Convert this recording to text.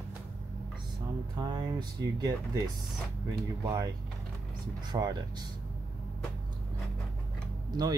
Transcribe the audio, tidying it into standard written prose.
Sometimes you get this when you buy some products. No.